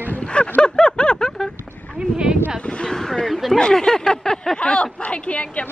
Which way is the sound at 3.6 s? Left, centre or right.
Centre.